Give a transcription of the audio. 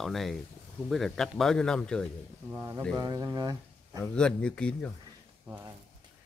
Này không biết là cắt bao nhiêu năm trời rồi. Và nó Để nó gần như kín rồi. Vâng.